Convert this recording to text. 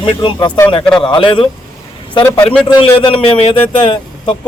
Permit room ప్రస్తావన ఎక్కడ రాలేదు. సరే, పర్మిట్ రూమ్ లేదని మేము ఏదైతే తక్కువ